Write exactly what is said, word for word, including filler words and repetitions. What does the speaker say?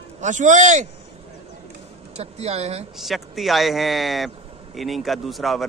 आशु शक्ति आए हैं, शक्ति आए हैं इनिंग का दूसरा ओवर।